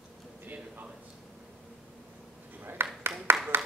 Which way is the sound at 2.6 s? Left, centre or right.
Right.